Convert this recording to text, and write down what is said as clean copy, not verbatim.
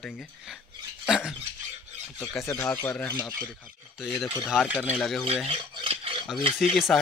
तो कैसे धार कर रहे हैं मैं आपको दिखाता हूँ। तो ये देखो धार करने लगे हुए हैं अभी उसी की।